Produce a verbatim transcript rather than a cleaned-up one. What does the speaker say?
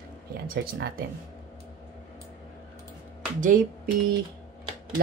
Ayan, search natin. J P.